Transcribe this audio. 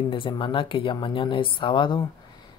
De semana, que ya mañana es sábado.